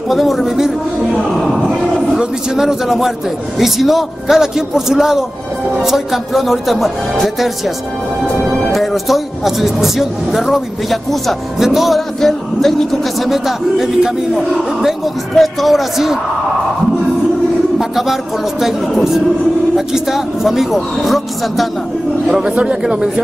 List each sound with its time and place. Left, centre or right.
0.1 s a sound: centre
2.1 s a man's voice: centre
12.2 s music: centre
13.2 s speech: centre
17.7 s speech: centre
22.6 s a man's voice: centre